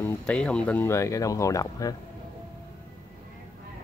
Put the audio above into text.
Tí thông tin về cái đồng hồ đọc ha.